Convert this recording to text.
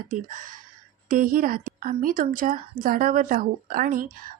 तेही राहतील. आम्ही तुमच्या झाडावर राहू आणि.